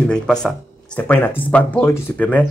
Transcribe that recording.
Ne mérite pas ça. Ce n'est pas un artiste bad boy qui se permet.